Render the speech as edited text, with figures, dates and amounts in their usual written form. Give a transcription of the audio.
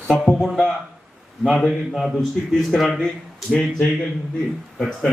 తప్పకుండా నా దగ్గర నా దృష్టికి తీసుకురండి, నేను చేయగలిగింది ఖచ్చితంగా.